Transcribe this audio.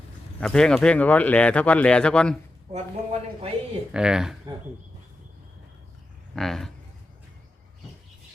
เอาเพลงเอาเพลงก็แหล่เท่าก้อนแหล่เท่าก้อน วัดบงวันยังไป เออ